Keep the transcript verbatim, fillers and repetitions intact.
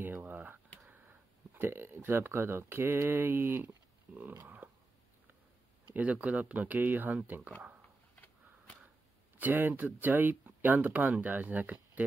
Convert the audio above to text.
えわ。で、トラップカード、経営、エザクラップの経営反転か。ジャイアント、ジャイアントパンダじゃなくて、